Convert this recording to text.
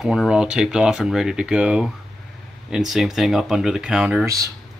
Corner all taped off and ready to go. And same thing up under the counters.